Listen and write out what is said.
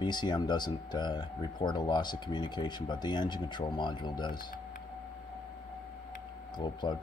BCM doesn't report a loss of communication, but the engine control module does. Glowplug